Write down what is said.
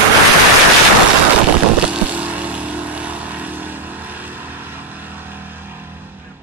(no speech)